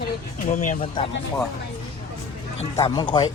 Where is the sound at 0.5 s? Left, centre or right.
Left.